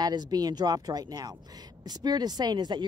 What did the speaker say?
That is being dropped right now. Spirit is saying is that you're